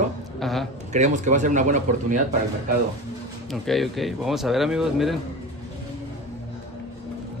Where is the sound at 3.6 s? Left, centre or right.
Centre.